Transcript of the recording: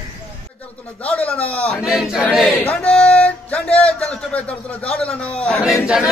జరుగుతున్న దాడులను ఖండించండి. జర్నలిస్టుపై జరుగుతున్న దాడులను.